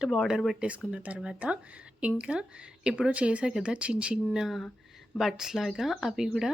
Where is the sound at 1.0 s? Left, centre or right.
Right.